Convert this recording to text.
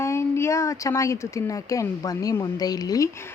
And yeah, ಚೆನ್ನಾಗಿತ್ತು ತಿನ್ನೋಕ್ಕೆ. And ಬನ್ನಿ ಮುಂದೆ ಇಲ್ಲಿ.